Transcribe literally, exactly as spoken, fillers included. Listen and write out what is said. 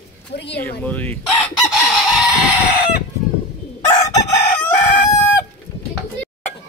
मुर्गी ये मुर्गी।